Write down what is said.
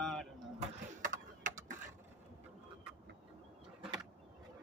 No.